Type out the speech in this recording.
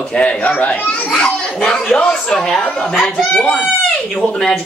Okay, all right. Now we also have a magic wand. Can you hold the magic